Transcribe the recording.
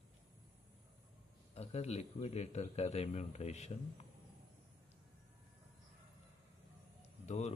अगर लिक्विडेटर का रेम्यूनरेशन 2